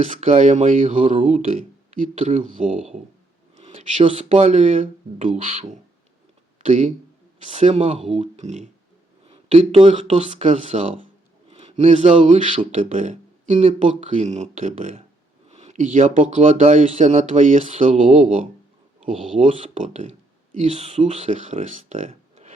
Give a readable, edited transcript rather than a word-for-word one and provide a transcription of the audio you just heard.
Стискає мої груди і тривогу, що спалює душу. Ти всемогутній, ти той, хто сказав: не залишу тебе і не покину тебе. І я покладаюся на Твоє Слово, Господи, Ісусе Христе.